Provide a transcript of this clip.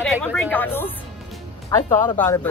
Did anyone bring goggles? I thought about it, but.